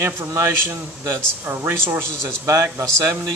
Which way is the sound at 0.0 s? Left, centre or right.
Right.